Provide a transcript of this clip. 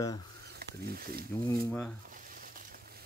31.